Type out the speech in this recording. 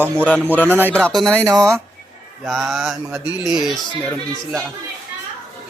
Mura na mura na, Nay. Barato na, Nay, no? Yan, mga dilis. Meron din sila.